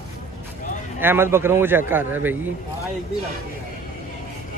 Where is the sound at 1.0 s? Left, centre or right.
Centre.